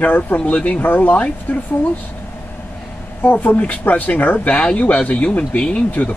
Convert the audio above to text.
Her from living her life to the fullest? Or from expressing her value as a human being to the